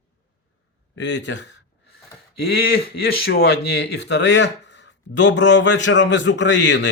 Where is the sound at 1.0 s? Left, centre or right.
Left.